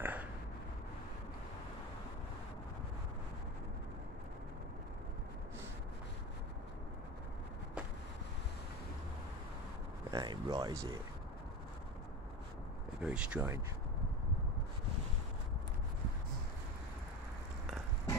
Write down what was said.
That ain't right, is it? Very strange.